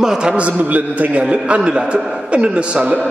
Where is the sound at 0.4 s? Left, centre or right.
Right.